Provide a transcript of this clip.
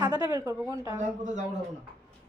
সাদাটা বের করবো কোনটা? আমি এখন কোথাও যাবো না।